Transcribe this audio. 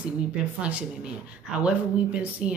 We've been functioning in, however we've been seeing.